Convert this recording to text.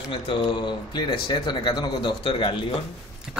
Με το πλήρες σετ των 188 εργαλείων.